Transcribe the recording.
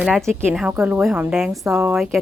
เวลาจะกิ๋นเฮาก็โรยหอมแดงซอย กระ